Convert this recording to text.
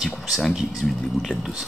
Petit coussin qui exude des gouttelettes de sang.